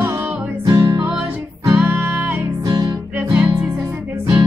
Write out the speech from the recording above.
Hoje faz 365.